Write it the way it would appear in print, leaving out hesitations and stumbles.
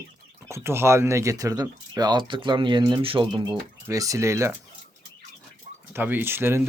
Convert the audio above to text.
Kutu haline getirdim ve altlıklarını yenilemiş oldum bu vesileyle. Tabi içlerinde.